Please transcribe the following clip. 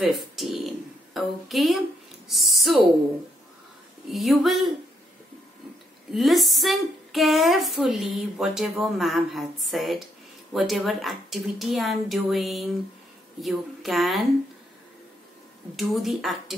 15. Okay, so you will listen carefully whatever ma'am had said, whatever activity I am doing, you can do the activity.